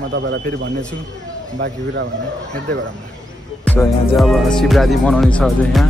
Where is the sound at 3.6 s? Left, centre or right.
Centre.